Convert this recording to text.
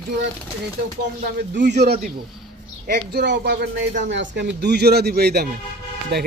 জোড়া চাইতেও কম দামে দুই জোড়া দিব, এক জোড়াও পাবেন না এই দামে। আজকে আমি দুই জোড়া দিব এই দামে। দেখেন।